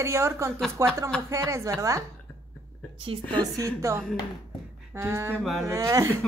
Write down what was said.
Con tus cuatro mujeres, ¿verdad? Chistosito. Chiste malo, chiste.